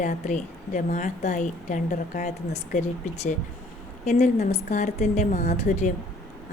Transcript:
രാത്രി ജമാഅത്തായി 2 റക്അത്ത് നിസ്കരിപ്പിച്ച് എന്നിൽ നമസ്കാരത്തിന്റെ മാധുര്യം.